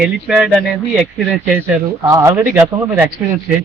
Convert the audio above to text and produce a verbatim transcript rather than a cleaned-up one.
Helipad అనేది experience చేశారు already గతంలో మీరు ఎక్స్పీరియన్స్.